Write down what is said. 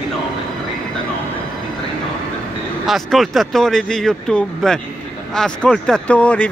Ascoltatori di YouTube, ascoltatori.